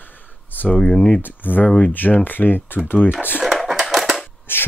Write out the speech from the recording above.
So you need very gently to do it.